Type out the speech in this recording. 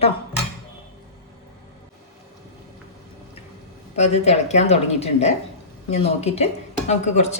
കേട്ടോ. അപ്പോൾ അത് തിളയ്ക്കാൻ തുടങ്ങിയിട്ടുണ്ട്. ഇനി നോക്കിയിട്ട് നമുക്ക് കുറച്ച്